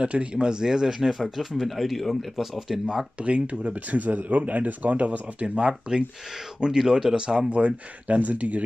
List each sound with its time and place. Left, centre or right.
0.0 s speech: right; by 2.8 s centre
3.2 s speech: right
5.6 s speech: right